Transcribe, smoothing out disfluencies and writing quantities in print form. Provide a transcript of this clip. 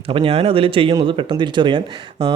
അപ്പോൾ ഞാനതിൽ ചെയ്യുന്നത് പെട്ടെന്ന് തിരിച്ചറിയാൻ